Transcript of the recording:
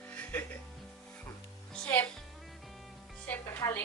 เชฟกระทะเหล็ก